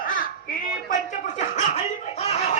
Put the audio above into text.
की पंचकृषी हल्ली पाहिजे.